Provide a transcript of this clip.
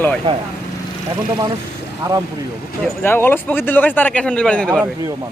হয়। হ্যাঁ, এখন তো মানুষ আরাম প্রিয়, বুঝছো? যারা অলস প্রকৃতির লোক আছে তারা cash on delivery নিতে পারবে। আরাম প্রিয় মানুষ।